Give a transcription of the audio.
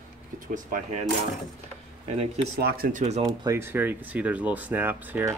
You can twist by hand now. And it just locks into his own place here. You can see there's little snaps here.